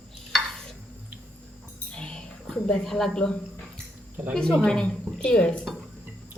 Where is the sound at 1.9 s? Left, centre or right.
Centre.